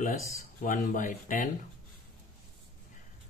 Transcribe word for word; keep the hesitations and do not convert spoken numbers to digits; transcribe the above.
Plus one by ten.